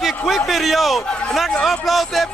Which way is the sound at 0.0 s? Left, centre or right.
Centre.